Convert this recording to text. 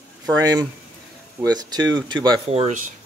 Frame with two 2x4s.